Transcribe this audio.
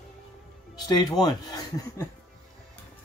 Stage one.